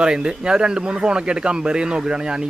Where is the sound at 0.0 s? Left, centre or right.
Centre.